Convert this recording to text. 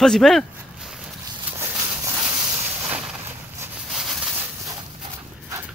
Fuzzy man.